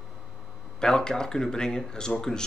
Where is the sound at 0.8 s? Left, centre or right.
Centre.